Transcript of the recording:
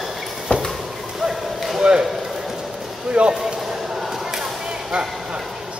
喂，对哦。啊。